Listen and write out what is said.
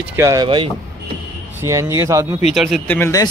क्या है भाई, सीएनजी के साथ में फीचर्स इतने मिलते हैं।